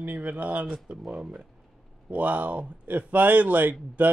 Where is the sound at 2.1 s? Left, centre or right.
Right.